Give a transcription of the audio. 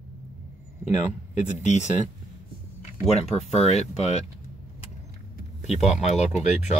You know, it's decent. Wouldn't prefer it, but people at my local vape shop